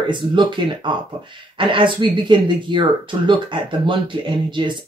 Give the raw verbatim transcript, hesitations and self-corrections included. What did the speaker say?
Is looking up. And as we begin the year to look at the monthly energies.